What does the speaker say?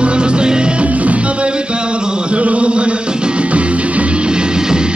Understand, my baby Babylon, hello man.